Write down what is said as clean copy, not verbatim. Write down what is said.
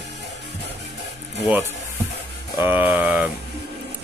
Вот.